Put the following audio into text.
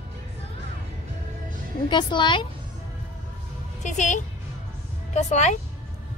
Go slide. Titi, go slide.